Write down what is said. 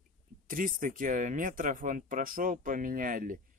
300 километров он прошел, поменяли.